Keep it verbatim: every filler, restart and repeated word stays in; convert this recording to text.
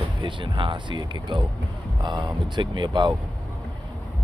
Vision how I see it could go. Um, it took me about